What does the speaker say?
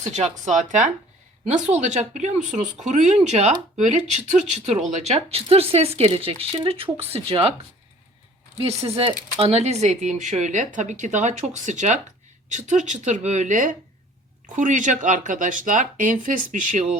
Sıcak zaten. Nasıl olacak biliyor musunuz? Kuruyunca böyle çıtır çıtır olacak. Çıtır ses gelecek. Şimdi çok sıcak. Bir size analiz edeyim şöyle. Tabii ki daha çok sıcak. Çıtır çıtır böyle kuruyacak arkadaşlar. Enfes bir şey oldu.